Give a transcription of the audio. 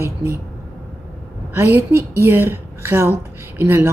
Nie. Hy het nie eer, geld en 'n